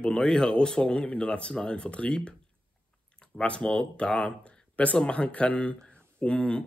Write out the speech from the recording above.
Über neue Herausforderungen im internationalen Vertrieb, was man da besser machen kann, um